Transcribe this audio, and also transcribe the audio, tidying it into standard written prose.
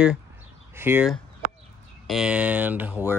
Here, and where.